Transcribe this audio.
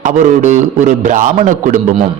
அவரோடு ஒரு பிராமண குடும்பமும்.